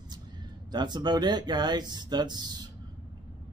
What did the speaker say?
That's about it, guys. That's